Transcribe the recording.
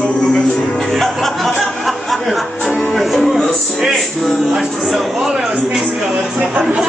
Ej, a što sam voleo stiskala.